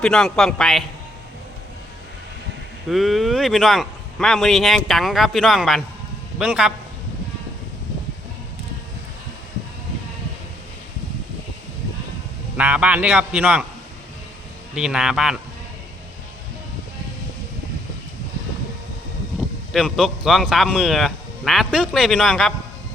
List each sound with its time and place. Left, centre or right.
0.0 s speech: centre
2.9 s speech: centre
12.5 s speech: centre
14.8 s speech: centre
19.7 s speech: centre